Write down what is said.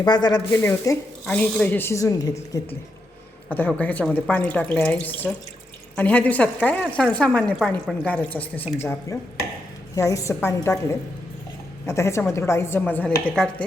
बाजारात गेले होते आणि इकडे हे शिजून घेतले. आता हो का, ह्याच्यामध्ये पाणी टाकलं आहे आईसचं. आणि ह्या दिवसात काय सामान्य पाणी पण गारच असते समजा आपलं. हे आईसचं पाणी टाकले. आता ह्याच्यामध्ये थोडं आईस जमा झाले, ते काढते.